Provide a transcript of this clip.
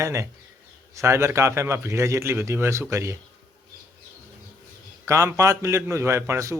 ને સાયબર કાફેમાં ભીડ જ એટલી બધી હોય, શું કરીએ? કામ 5 મિનિટનું જ હોય, પણ શું.